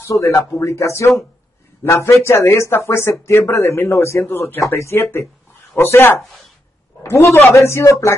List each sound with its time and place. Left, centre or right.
0.0 s speech: left